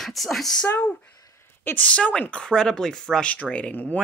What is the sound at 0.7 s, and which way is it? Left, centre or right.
Speech, left.